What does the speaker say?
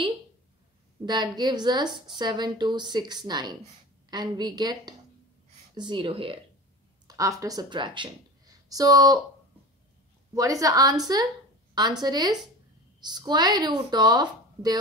That gives us 7269 and we get 0 here after subtraction. So what is the answer? Answer is square root of,